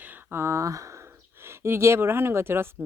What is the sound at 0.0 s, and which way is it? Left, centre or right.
Speech, right.